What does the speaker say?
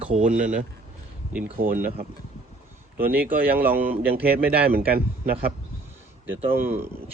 โคลนนะ ดินโคลนนะครับ ตัวนี้ก็ยังลองยัง test ไม่ได้เหมือนกันนะครับ เดี๋ยวต้อง